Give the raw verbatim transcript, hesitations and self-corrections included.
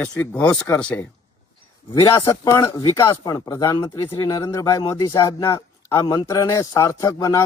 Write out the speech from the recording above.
વૈશ્વિક ઘોષ કરશે. વિરાસત પણ વિકાસ પણ, પ્રધાનમંત્રી શ્રી નરેન્દ્રભાઈ મોદી સાહેબના આ મંત્રને સાર્થક બનાવ.